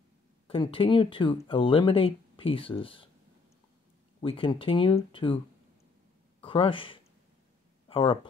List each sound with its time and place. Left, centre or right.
0.5 s speech: centre
4.2 s speech: centre
6.4 s speech: centre